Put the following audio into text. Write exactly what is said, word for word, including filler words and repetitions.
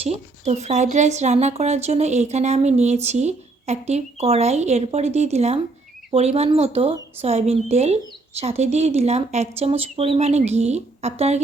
তো fried rice রান্না করার জন্য এখানে আমি নিয়েছি একটি কড়াই, এরপরে দিয়ে দিলাম পরিমাণ মতো সয়াবিন তেল, সাথে দিয়ে দিলাম এক চামচ পরিমাণে ঘি। আপনারা।